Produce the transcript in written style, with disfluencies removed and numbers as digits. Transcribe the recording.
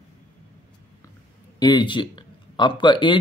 As, आपका as.